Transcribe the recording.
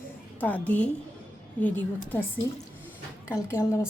তা দিয়েই রেডি করতেছি। কালকে আল্লাহ।